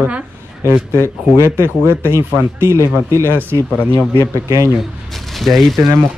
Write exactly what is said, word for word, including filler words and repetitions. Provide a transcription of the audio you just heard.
Ajá. Este, juguetes, juguetes infantiles, infantiles así, para niños bien pequeños. De ahí tenemos